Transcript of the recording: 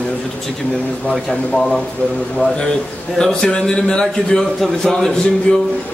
YouTube çekimlerimiz var, kendi bağlantılarımız var. Evet. Tabii sevenleri merak ediyor. Şu anda bizim diyor.